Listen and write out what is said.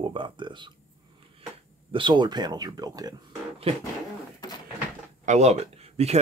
About this. The solar panels are built in. I love it because